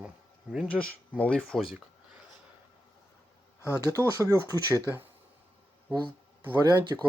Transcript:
Він же ж малий фозік. Для того, щоб його включити, у варіанті, коли